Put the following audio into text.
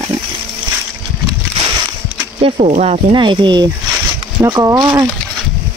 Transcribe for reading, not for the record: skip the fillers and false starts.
Che phủ vào thế này thì nó có.